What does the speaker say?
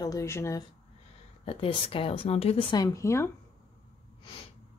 Illusion of that there's scales. And I'll do the same here.